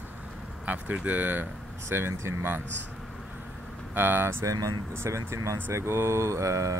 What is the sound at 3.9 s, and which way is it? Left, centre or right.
Speech, right.